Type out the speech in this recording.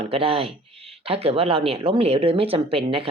ก็ได้ ถ้าเกิดว่าเราเนี่ยล้มเหลวโดยไม่จำเป็นนะคะ